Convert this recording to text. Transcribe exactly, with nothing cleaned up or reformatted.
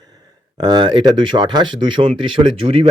এটা দুইশো আঠাশ। দুইশো উনত্রিশ হলে জুড়ি।